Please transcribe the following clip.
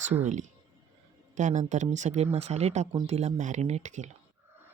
चोळली. त्यानंतर मी सगळे मसाले टाकून तिला मॅरिनेट केलं.